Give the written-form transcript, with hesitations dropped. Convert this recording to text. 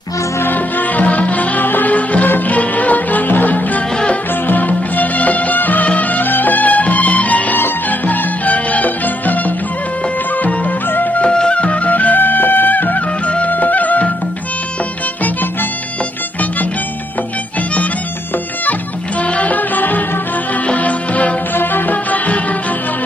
(no speech)